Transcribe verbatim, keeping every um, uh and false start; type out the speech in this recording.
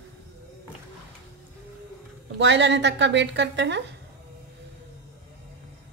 Boil आने तक का वेट करते हैं।